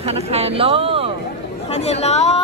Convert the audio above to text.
खाना खाएँ ल, खाने ल।